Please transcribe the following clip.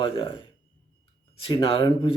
যায়। শ্রী নারায়ণ।